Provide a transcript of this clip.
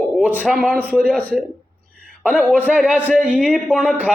ઓછા માણસો રહ્યા છે અને ઓછા રહ્યા છે એ પણ.